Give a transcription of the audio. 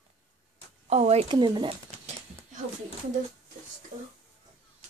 Oh wait, give me a minute. Hopefully you can just go.